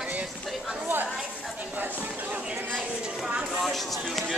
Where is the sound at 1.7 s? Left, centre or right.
Right.